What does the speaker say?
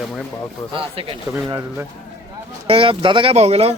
त्यामुळे भाव थोडासा कमी मिळालेला आहे. दादा, काय भाव गेला हो?